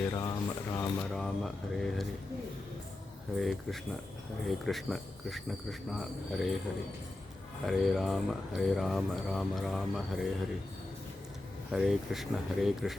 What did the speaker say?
Rama Rama Rama Hare Hare. Hare Krishna Hare Krishna Krishna Krishna Hare Hare. Hare Rama Hare Rama Rama Rama Hare Hare. Hare Krishna Hare Krishna.